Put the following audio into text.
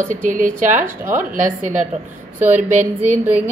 Positively charged or less electron. So ഒരു benzene ring.